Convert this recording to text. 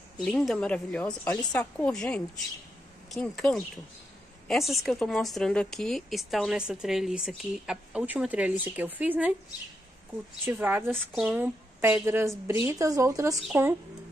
Linda, maravilhosa. Olha essa cor, gente. Que encanto. Essas que eu tô mostrando aqui estão nessa treliça aqui, a última treliça que eu fiz, né? Cultivadas com pedras britas, outras com